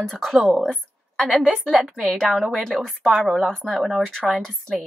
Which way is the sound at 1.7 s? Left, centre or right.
Centre.